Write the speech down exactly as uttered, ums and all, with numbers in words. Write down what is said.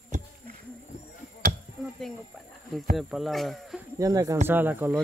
No tengo palabras. No tiene palabras. Ya anda cansada la color.